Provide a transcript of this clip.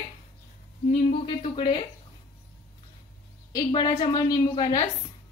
नींबू के टुकड़े, 1 बड़ा चम्मच नींबू का रस।